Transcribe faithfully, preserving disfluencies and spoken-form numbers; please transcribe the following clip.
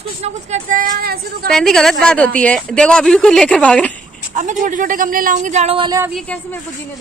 कुछ ना कुछ करता है यार, ऐसे तो पहनती गलत बात होती है। देखो अभी भी कोई लेकर भाग रहा है। अब मैं छोटे छोटे गमले लाऊंगी जाड़ों वाले, अब ये कैसे मेरे को जीने।